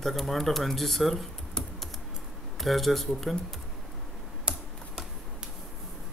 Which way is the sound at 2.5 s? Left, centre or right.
Centre.